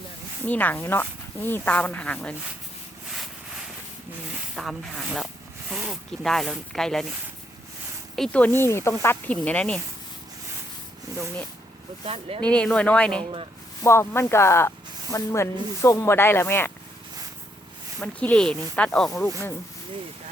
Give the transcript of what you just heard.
มีหนังอยู่เนาะ นี่ตามันห่างเลยนี่ นี่ตามันห่างแล้ว โอ้ กินได้แล้ว ใกล้แล้วนี่ ไอตัวนี้นี่ต้องตัดถิ่มเนี่ยนะนี่ ตรงนี้ บ่ตัดแล้ว นี่ๆ หน่วยน้อยนี่ บ่ มันก็ มันเหมือนทรงบ่ได้แล้วแม่ มันขี้เหร่นี่ ตัดออกลูกหนึ่ง นี่